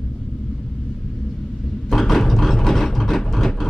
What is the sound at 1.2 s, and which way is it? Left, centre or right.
Mechanisms, centre.